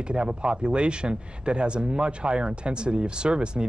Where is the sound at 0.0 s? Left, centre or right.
Right.